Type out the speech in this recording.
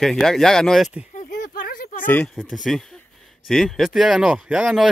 Ok, ya ganó este. El que se paró, se paró. Sí, este sí. Sí, este ya ganó. Ya ganó.